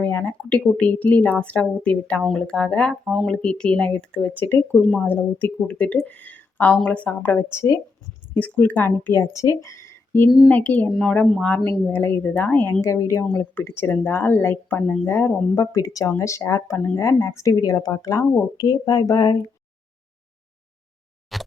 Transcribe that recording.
தேவையான குட்டி குட்டி இட்லி லாஸ்ட்டாக ஊற்றி விட்டேன் அவங்களுக்காக. அவங்களுக்கு இட்லிலாம் எடுத்து வச்சுட்டு குருமா அதில் ஊற்றி கொடுத்துட்டு அவங்கள சாப்பிட வச்சு ஸ்கூலுக்கு அனுப்பியாச்சு. இன்றைக்கி என்னோடய மார்னிங் வேலை இதுதான். எங்கள் வீடியோ உங்களுக்கு பிடிச்சிருந்தா லைக் பண்ணுங்கள், ரொம்ப பிடிச்சவங்க ஷேர் பண்ணுங்கள். நெக்ஸ்ட் வீடியோவில் பார்க்கலாம். Okay, bye bye.